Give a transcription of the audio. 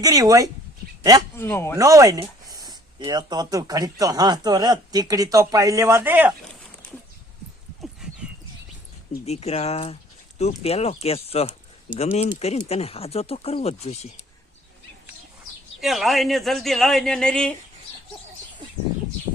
Degree હોય હે? નો હોય. નો હોય ને? એ તો તું ઘડીક તો હા તો રે, ટીકડી તો પાઈ લેવા દે. દીકરા, તું પેલો કેસ છો, ગમે એમ કરીને તને હાજો તો કરવો જ જોઈશે. એ લાઈને જલ્દી લાઈને નરી.